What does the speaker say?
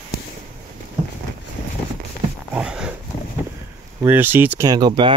Rear seats can't go back.